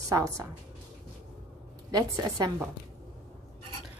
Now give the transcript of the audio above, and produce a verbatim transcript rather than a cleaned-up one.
Salsa. Let's assemble.